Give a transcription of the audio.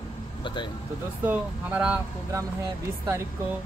बताएं। तो दोस्तों, हमारा प्रोग्राम है 20 तारीख को।